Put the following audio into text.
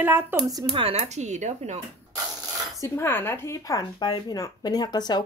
เวลาต้ม15 นาทีเด้อพี่น้อง15 นาทีผ่านไปพี่น้องบัดนี้เราก็จะเอา